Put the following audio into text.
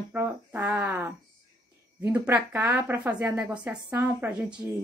Tá vindo para cá para fazer a negociação, para a gente